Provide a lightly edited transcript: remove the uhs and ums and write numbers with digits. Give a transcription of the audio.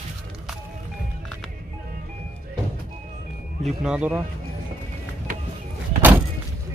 Люк надора.